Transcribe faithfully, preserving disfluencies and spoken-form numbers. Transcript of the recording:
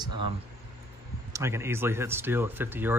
Um, I can easily hit steel at fifty yards.